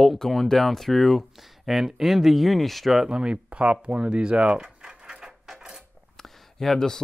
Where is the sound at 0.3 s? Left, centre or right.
Centre.